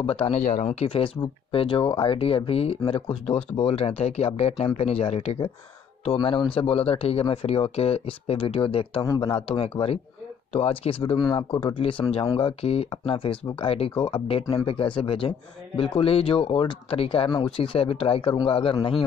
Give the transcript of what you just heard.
बताने जा रहा हूँ कि फेसबुक पे जो आईडी अभी मेरे कुछ दोस्त बोल रहे थे कि अपडेट नेम पे नहीं जा रही, ठीक है। तो मैंने उनसे बोला था ठीक है मैं फ्री होके इस पे वीडियो देखता हूँ, बनाता हूँ एक बारी। तो आज की इस वीडियो में मैं आपको टोटली समझाऊंगा कि अपना फेसबुक आईडी को अपडेट नेम पे कैसे भेजें। बिल्कुल ही जो ओल्ड तरीका है मैं उसी से अभी ट्राई करूंगा, अगर नहीं।